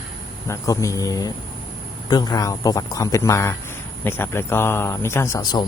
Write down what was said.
นะก็มี เรื่องราวประวัติความเป็นมานะครับ แล้วก็มีการสะสม